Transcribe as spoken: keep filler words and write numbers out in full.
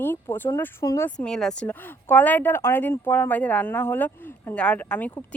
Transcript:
প্রচণ্ড সুন্দর স্মেল আসছিলো। কলাইয়ের ডাল অনেকদিন পর আমার বাড়িতে রান্না হলো, আর আমি খুব।